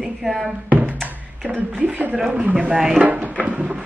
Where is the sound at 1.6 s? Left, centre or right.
Right.